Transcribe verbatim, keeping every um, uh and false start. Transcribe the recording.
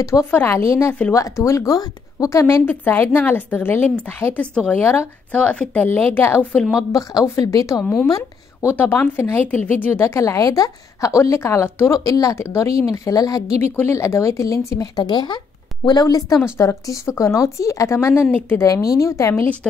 بتوفر علينا في الوقت والجهد، وكمان بتساعدنا على استغلال المساحات الصغيرة سواء في التلاجة أو في المطبخ أو في البيت عموما. وطبعا في نهاية الفيديو ده كالعادة هقولك على الطرق اللي هتقدري من خلالها تجيبي كل الأدوات اللي انت محتاجاها. ولو لسه ما اشتركتيش في قناتي أتمنى انك تدعميني وتعملي اشتراك.